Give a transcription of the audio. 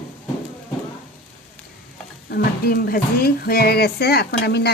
আমার ডিম ভাজি হয়ে গেছে, এখন আমি।